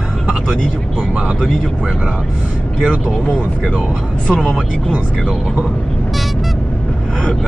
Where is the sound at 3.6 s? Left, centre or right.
Centre.